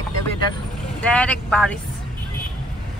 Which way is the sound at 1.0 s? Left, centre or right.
Centre.